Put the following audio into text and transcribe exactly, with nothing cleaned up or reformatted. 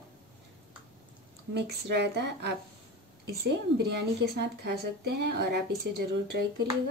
Mix रायता। आप इसे बिरयानी के साथ खा सकते हैं और आप इसे ज़रूर ट्राई करिएगा।